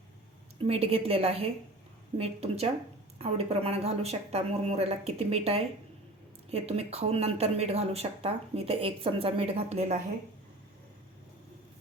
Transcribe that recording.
मीठ घेतलेलं आहे. मीठ तुमच्या आवडीप्रमाणे घालू शकता. मुरमुऱ्याला किती मीठ आहे हे तुम्ही खाऊन नंतर मीठ घालू शकता. मी ते 1 चमचा मीठ घातलेलं आहे.